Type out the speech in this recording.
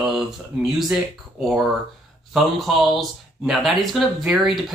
Of music or phone calls. Now that is going to vary depending.